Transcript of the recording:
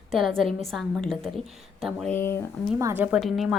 त्याला जरी मी सांग म्हटलं तरी. त्यामुळे मी माझ्या परीने.